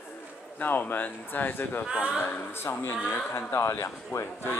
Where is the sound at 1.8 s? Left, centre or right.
Right.